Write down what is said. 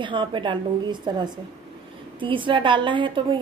यहाँ पे डाल लूँगी इस तरह से। तीसरा डालना है तो मैं।